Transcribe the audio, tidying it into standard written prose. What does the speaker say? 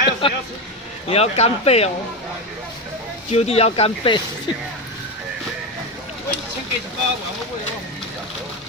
你要干贝哦，Judy 要干贝。我先给一包，我。